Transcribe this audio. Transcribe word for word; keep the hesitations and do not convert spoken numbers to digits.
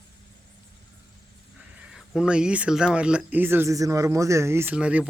இன்னும் ஈசல் தான் வரல. ஈசல் சீசன் வரும்போது ஈசல் நிறைய.